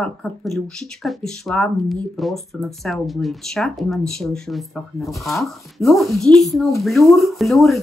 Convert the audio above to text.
Капелюшечка пішла мені просто на все обличчя. І в мене ще лишилось трохи на руках. Ну, дійсно, блюр. Блюр.